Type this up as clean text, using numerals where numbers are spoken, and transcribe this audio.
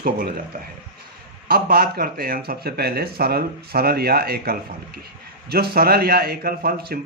को बोला जाता है। अब बात करते हैं हम सबसे पहले सरल या एकल फल की। जो सरल या एकल फल।